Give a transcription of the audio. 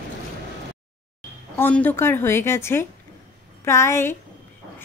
অন্ধকার হয়ে গেছে প্রায়।